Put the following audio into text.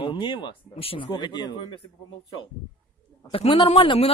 Умнее вас? Мужчина. Сколько тебе? Месте бы помолчал. Так мы нормально, мы.